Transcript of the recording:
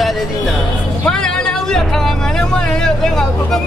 Mwana na uya kangama na mwana na obenga papa.